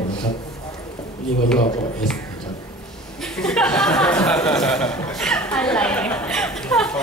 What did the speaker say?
นะครับ เรียกว่าย่อก็ S นะครับ อะไร